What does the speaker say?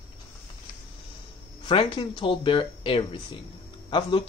Franklin told Bear everything. I've looked.